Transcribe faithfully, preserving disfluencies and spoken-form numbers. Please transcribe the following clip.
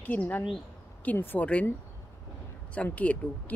กลิ่นอันกลิ่น foreign สังเกตดู.